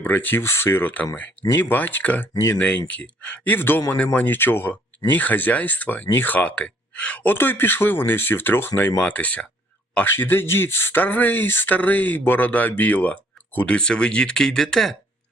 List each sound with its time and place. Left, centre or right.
0.0 s speech: left
9.0 s speech: centre
10.1 s speech: left; by 14.9 s centre